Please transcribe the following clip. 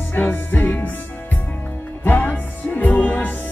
Kas dzimst pats no.